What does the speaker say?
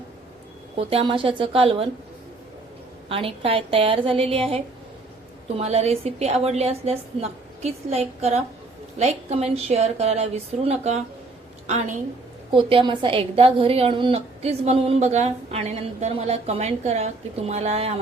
कोत्या माशाचं कालवण आणि फ्राय तयार झालेली आहे. तुम्हाला रेसिपी आवडली असल्यास नक्कीच लाईक करा. Like, comment, share करायला विसरू नका आणि कोत्या मासा एकदा घरी आणून नक्कीच बनवून बघा आणि नंतर मला कमेंट करा की तुम्हाला या.